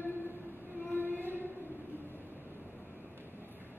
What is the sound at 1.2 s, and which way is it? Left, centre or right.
Music, right.